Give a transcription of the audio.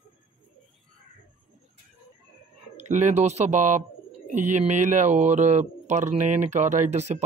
ले दोस्तों, अब आप ये मेल है और पर नए निकाल रहा है इधर से।